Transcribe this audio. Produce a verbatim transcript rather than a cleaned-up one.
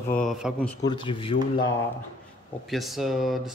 Vă fac un scurt review la o piesă.